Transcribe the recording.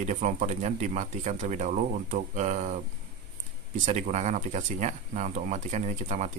Developernya dimatikan terlebih dahulu untuk bisa digunakan aplikasinya. Nah, untuk mematikan ini kita mati.